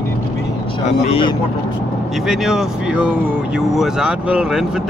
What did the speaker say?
Need to be, inshallah. I mean, if any of you was out wil Randfontein.